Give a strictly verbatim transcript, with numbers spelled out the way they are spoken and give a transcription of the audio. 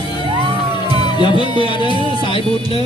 อย่าเพิ่งเบื่อเด้อสายบุญเด้อ.